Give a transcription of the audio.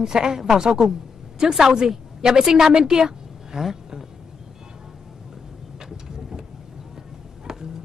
Sẽ vào sau cùng. Trước sau gì? Nhà vệ sinh nam bên kia. Hả?